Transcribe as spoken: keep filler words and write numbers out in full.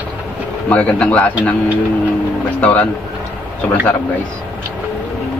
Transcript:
Magagandang klase ng restaurant. Sobrang sarap guys.